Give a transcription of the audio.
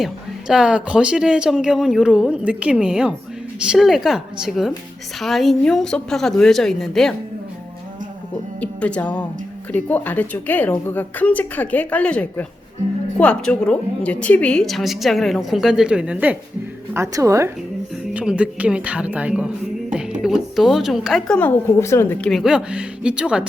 자, 거실의 전경은 이런 느낌이에요. 실내가 지금 4인용 소파가 놓여져 있는데요. 그리고 이쁘죠? 그리고 아래쪽에 러그가 큼직하게 깔려져 있고요. 그 앞쪽으로 이제 TV, 장식장이나 이런 공간들도 있는데 아트 월 좀 느낌이 다르다 이거. 네, 이것도 좀 깔끔하고 고급스러운 느낌이고요. 이쪽 아트